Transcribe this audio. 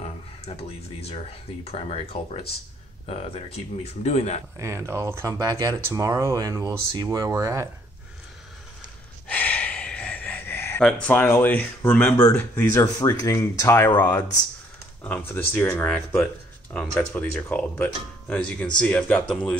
I believe these are the primary culprits that are keeping me from doing that. And I'll come back at it tomorrow and we'll see where we're at. I finally remembered these are freaking tie rods for the steering rack, but that's what these are called. But as you can see, I've got them loose.